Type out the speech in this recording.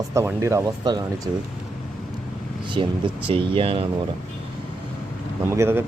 വണ്ടിയുടെ അവസ്ഥ കാണിച്ചത്. എന്ത് ചെയ്യാനാന്ന് പറ. നമുക്കിതൊക്കെ.